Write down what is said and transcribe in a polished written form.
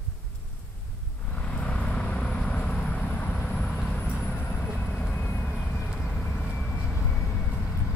(no speech)